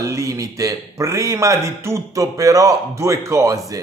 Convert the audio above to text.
Limite. Prima di tutto però due cose.